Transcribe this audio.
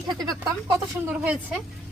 খেতে পারতাম, কত সুন্দর হয়েছে।